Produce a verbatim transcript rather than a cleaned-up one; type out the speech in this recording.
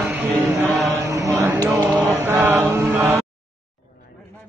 ทินังมโนกัมมัง